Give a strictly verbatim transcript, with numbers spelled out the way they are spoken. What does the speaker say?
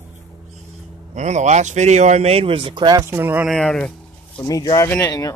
Well, the last video I made was the Craftsman running out of, with me driving it, and it